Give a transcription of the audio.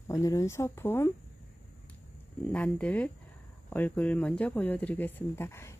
오늘은 소품 난들 얼굴 먼저 보여드리겠습니다.